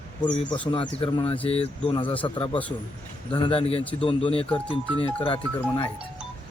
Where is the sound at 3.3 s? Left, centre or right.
Centre.